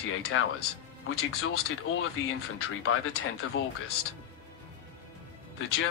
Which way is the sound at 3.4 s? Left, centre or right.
Left.